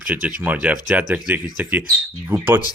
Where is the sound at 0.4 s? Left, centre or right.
Centre.